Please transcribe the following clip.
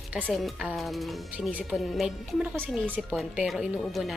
Kasi sinisipon, hindi man ako sinisipon, pero inuubo na.